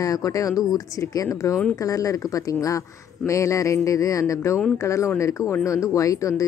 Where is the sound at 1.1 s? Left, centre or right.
Left.